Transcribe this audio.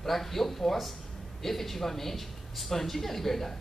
Para que eu possa, efetivamente, expandir minha liberdade.